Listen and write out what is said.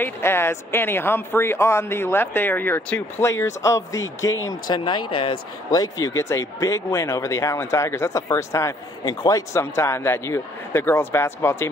As Annie Humphrey on the left, they are your two players of the game tonight as Lakeview gets a big win over the Howland Tigers. That's the first time in quite some time that the girls basketball team